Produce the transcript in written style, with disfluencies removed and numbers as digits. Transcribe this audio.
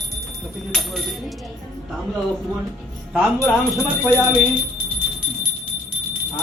తాంబూలాలు ఒప్పుకోండి. తాంబూలాం సమర్పయామి.